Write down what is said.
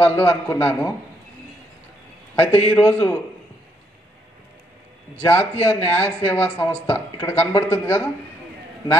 వాళ్ళు అనుకున్నాను. అయితే ఈరోజు జాతీయ న్యాయ సేవా సంస్థ ఇక్కడ కనబడుతుంది కదా.